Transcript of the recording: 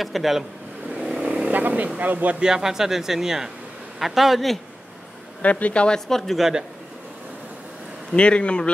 Ke dalam. Cakep nih kalau buat di Avanza dan Xenia. Atau ini replika White Sport juga ada. Ini ring 16.